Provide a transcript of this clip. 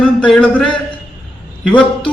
ಅಂತ ಹೇಳಿದ್ರೆ, ಇವತ್ತು.